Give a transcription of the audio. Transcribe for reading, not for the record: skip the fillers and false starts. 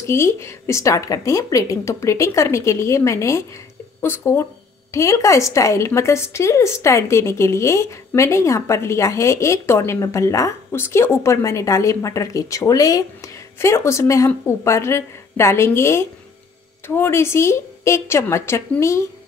की स्टार्ट करते हैं प्लेटिंग। तो प्लेटिंग करने के लिए मैंने उसको ठेल का स्टाइल मतलब स्टील स्टाइल देने के लिए मैंने यहाँ पर लिया है एक दोने में भल्ला, उसके ऊपर मैंने डाले मटर के छोले। फिर उसमें हम ऊपर डालेंगे थोड़ी सी एक चम्मच चटनी।